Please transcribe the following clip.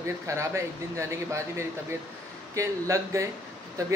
तबीयत ख़राब है। एक दिन जाने के बाद ही मेरी तबीयत के लग गए, तबीयत।